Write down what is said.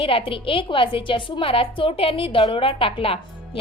रात्री 1 वाजेच्या सुमारास चोरट्यांनी दरोडा टाकला.